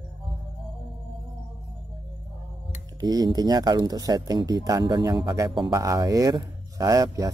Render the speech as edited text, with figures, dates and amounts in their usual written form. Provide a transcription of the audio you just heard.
Jadi intinya kalau untuk setting di tandon yang pakai pompa air, saya biasa.